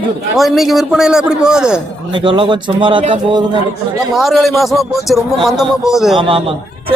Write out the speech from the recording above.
ஓ, இன்னைக்கு விற்பனையில எப்படி போகுது? இன்னைக்கு எல்லாம் கொஞ்சம் சுமாராக தான் போகுதுங்க. எல்லாம் மார்கழி மாசமா போச்சு, ரொம்ப மந்தமா போகுது. ஆமாம் ஆமாங்க.